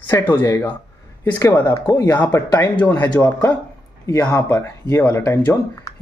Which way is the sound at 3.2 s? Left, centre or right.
Left.